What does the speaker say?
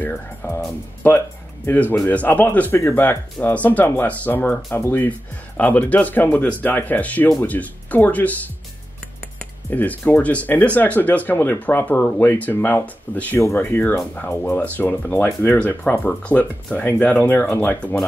There. But it is what it is. I bought this figure back sometime last summer, I believe. But it does come with this die-cast shield, which is gorgeous. It is gorgeous. And this actually does come with a proper way to mount the shield right here on how well that's showing up in the light. There's a proper clip to hang that on there, unlike the one